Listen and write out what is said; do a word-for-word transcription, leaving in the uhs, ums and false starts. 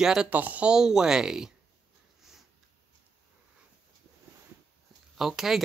Get it the whole way. Okay,